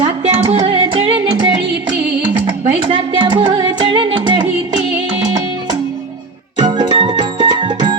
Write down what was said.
जात्यावर दळण दळीते, बाई जात्यावर दळण दळीते.